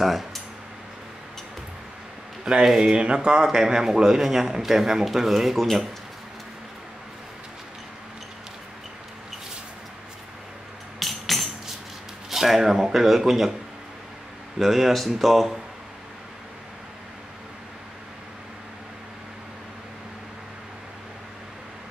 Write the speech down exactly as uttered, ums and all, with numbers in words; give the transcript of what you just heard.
Rồi. Ở đây thì nó có kèm theo một lưỡi nữa nha, em kèm theo một cái lưỡi của Nhật. Đây là một cái lưỡi của Nhật, lưỡi Shinto.